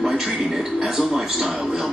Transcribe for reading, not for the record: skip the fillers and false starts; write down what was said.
By treating it as a lifestyle illness.